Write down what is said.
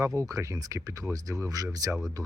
Українські підрозділи вже взяли до